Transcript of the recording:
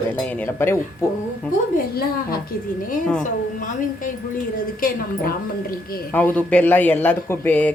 ಎಲ್ಲ ಏನಿಲ್ಲ, ಬರೀ ಉಪ್ಪು. ಉಪ್ಪು ಬೆಲ್ಲ ಹಾಕಿದ್ದೀನಿ. ಸೊ ಮಾವಿನಕಾಯಿ ಹುಳಿ ಇರೋದಕ್ಕೆ ನಮ್ಮ ಬ್ರಾಹ್ಮಣರಿಗೆ. ಹೌದು, ಬೆಲ್ಲ ಎಲ್ಲದಕ್ಕೂ.